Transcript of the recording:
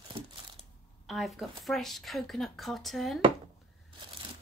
I've got fresh coconut cotton.